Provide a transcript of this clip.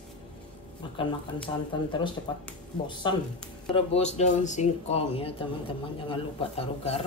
Makan-makan santan terus cepat bosan. Rebus daun singkong ya teman-teman, jangan lupa taruh garam.